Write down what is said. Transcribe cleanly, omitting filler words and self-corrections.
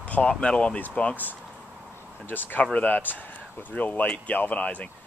Pop metal on these bunks and just cover that with real light galvanizing.